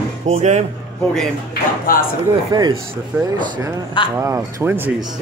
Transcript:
Pool game? Pool game, possibly. Look at the face. The face, yeah. Wow, twinsies.